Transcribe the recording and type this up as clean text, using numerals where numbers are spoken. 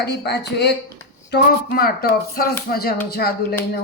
ફરી પાછું એક ટોપમાં ટોપ સરસ મજાનું જાદુ લઈને.